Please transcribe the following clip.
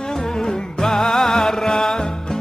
Κουμπάρα.